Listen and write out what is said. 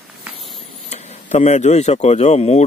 તમે જોઈ શકો છો મૂળ.